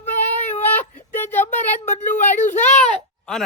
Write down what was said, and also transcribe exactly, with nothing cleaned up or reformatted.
ભાઈ વાહ, તે જબર જ બદલું વાળ્યું છે. અને.